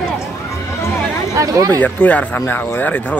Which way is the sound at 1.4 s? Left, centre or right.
Right.